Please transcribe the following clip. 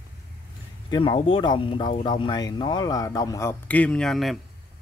Cái mẫu búa đồng đầu đồng này nó là đồng hợp kim nha anh em.